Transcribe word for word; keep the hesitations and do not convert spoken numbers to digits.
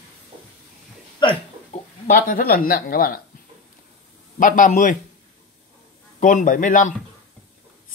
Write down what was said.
Đây, bát nó rất là nặng các bạn ạ. Bát ba mươi, côn bảy mươi lăm.